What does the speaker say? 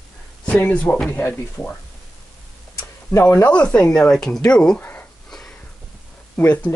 Same as what we had before. Now another thing that I can do with